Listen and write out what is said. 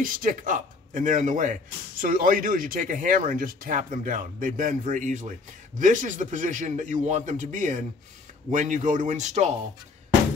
Stick up and they're in the way. So all you do is you take a hammer and just tap them down. They bend very easily. This is the position that you want them to be in when you go to install.